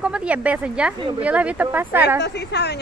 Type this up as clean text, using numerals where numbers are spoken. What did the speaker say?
Como 10 veces ya. Sí, hombre, yo los he visto pasar. Estos sí saben.